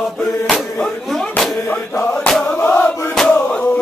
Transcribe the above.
बेटा जवाब दो।